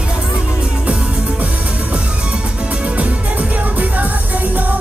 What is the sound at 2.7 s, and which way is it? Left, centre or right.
Music, right.